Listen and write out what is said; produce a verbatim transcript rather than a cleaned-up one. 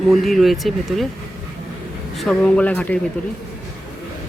মন্দির রয়েছে ভেতরে, সর্বমঙ্গলা ঘাটের ভেতরে।